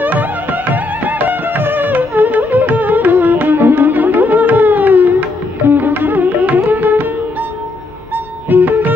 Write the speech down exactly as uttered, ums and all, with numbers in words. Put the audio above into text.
(no speech)